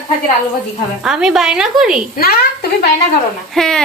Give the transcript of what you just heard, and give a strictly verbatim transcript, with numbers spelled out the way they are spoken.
খাতির আলু ভাজি খাবে। আমি বায়না করি? না, তুমি বায়না করো না। হ্যাঁ।